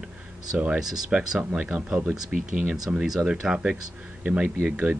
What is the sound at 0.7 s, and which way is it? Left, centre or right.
Speech, centre.